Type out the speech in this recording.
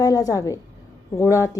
जावे. गुणातीत.